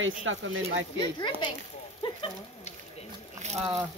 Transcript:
Stuck them in my feet. You're dripping.